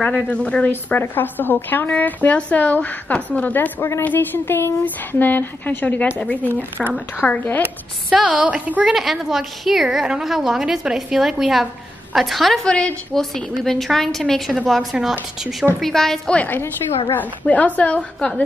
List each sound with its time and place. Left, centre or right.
0.0 s a woman's voice: centre
0.7 s a woman's voice: left
8.2 s a woman's voice: centre
8.8 s a woman's voice: centre
12.6 s a woman's voice: centre
16.3 s a woman's voice: left